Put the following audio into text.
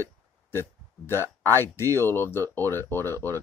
The ideal of the or the.